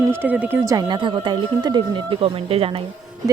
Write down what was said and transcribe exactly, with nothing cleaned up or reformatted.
জিনিসটা যদি কেউ জানি না থাকো, তাইলে কিন্তু ডেফিনেটলি কমেন্টে জানাই।